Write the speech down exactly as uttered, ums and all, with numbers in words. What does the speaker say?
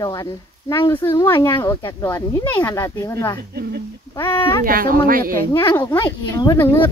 ดอนนั่งอยู่ซื้องัวย่างออกจากดอนอยู่ในหันล่ะติเพิ่นว่า ป้า มันย่าง แต่สมังเงือแต่ย่างออกมาเองเพิ่นน่ะเงือ